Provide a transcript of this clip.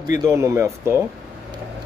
Βιδώνουμε αυτό.